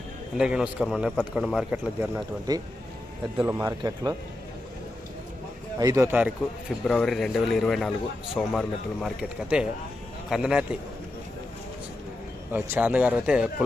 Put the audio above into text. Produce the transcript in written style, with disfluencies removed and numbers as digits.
అందరికీ నమస్కారం అండి. 11 మార్కెట్లో జరిగినటువంటి ఎద్దుల మార్కెట్లో 5వ తారీఖు ఫిబ్రవరి 2024 సోమవారం ఎద్దుల మార్కెట్కి అయితే కందనాతి చాంద్ గారు అయితే.